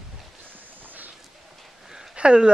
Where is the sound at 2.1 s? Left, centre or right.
Centre.